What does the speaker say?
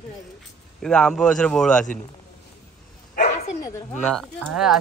କିନ୍ତୁ ଆମ୍ବ ଗଛରେ ବଉଳ ଆସିନି। ନା।